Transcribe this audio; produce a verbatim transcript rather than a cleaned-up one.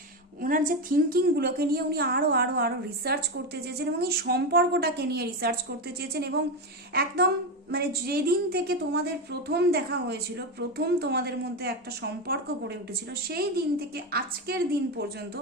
ওনার যে থিঙ্কিংগুলোকে নিয়ে উনি আরও আরও আরও রিসার্চ করতে চেয়েছেন এবং এই সম্পর্কটাকে নিয়ে রিসার্চ করতে চেয়েছেন। এবং একদম মানে যেদিন থেকে তোমাদের প্রথম দেখা হয়েছিল, প্রথম তোমাদের মধ্যে একটা সম্পর্ক গড়ে উঠেছিল, সেই দিন থেকে আজকের দিন পর্যন্ত।